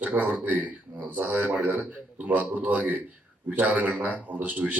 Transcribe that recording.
ಚಕ್ರವರ್ತಿ ಸಹಾಯ ಮಾಡಿದ್ದಾರೆ. ತುಂಬಾ ಅದ್ಭುತವಾಗಿ ವಿಚಾರಗಳನ್ನ ಒಂದಷ್ಟು ವಿಶೇಷ.